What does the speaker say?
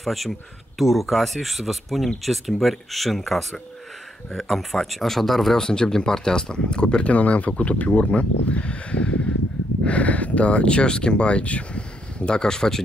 Facem turul casei și să vă spunem ce schimbări și în casă am face. Așadar, vreau să încep din partea asta. Copertina noi am făcut-o pe urmă. Dar ce aș schimba aici? Dacă aș face